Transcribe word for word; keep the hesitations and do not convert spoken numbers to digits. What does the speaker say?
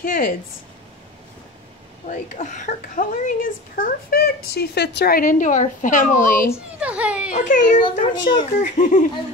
Kids. Like, her coloring is perfect. She fits right into our family. Oh, she does. Okay, you're, don't choke her.